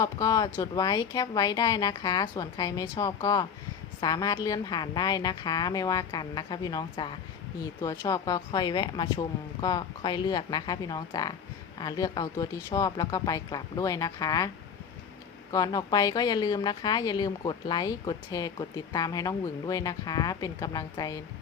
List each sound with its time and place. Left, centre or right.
0.0 s speech: centre
15.5 s speech: centre